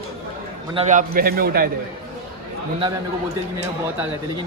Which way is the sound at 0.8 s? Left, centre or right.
Right.